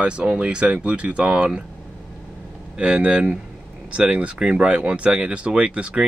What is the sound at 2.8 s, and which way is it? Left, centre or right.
Speech, centre.